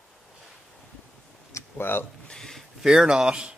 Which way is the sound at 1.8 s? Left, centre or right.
Left.